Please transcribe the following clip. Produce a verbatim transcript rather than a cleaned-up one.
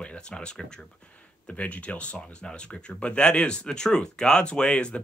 That's not a scripture. The VeggieTales song is not a scripture, but that is the truth. God's way is the